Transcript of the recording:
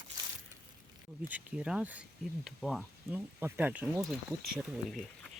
Червячки раз і два. Ну, опять же, можуть бути червиві.